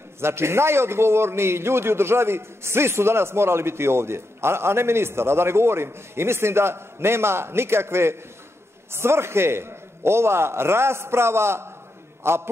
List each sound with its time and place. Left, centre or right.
0.2 s a man's voice: right